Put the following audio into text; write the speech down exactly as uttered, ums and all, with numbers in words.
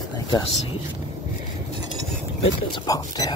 I think I see it. I bet that's a pop tab.